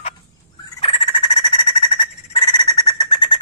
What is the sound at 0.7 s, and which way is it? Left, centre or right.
Frog, left.